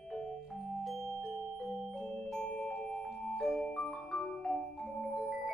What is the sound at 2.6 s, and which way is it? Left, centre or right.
Marimba, centre.